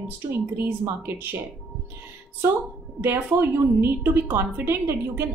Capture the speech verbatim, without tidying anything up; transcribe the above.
To increase market share. So therefore you need to be confident that you can